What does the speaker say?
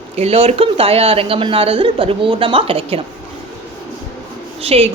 எல்லோருக்கும் தாயார் ரங்கமன்னாரது பரிபூர்ணமாக கிடைக்கணும். ஸ்ரீ.